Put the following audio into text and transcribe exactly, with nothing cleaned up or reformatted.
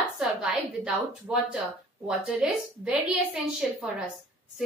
Survive without water. Water is very essential for us.